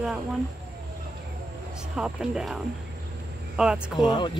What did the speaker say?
That one. Just hopping down. Oh, that's cool.